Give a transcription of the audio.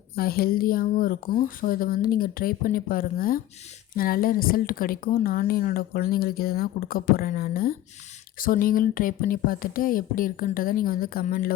ஹெல்த்தியாகவும் இருக்கும். ஸோ இதை வந்து நீங்கள் ட்ரை பண்ணி பாருங்கள், நல்ல ரிசல்ட் கிடைக்கும். நானும் என்னோடய குழந்தைங்களுக்கு இதை தான் கொடுக்க போகிறேன் நான். ஸோ நீங்களும் ட்ரை பண்ணி பார்த்துட்டு எப்படி இருக்குன்றதை நீங்கள் வந்து கமெண்டில்.